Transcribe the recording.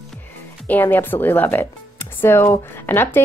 And they absolutely love it. So an update.